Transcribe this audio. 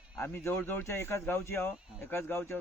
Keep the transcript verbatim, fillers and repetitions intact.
आम्ही जवळजवळच्या एकाच गावची आहो, एकाच गावच्या.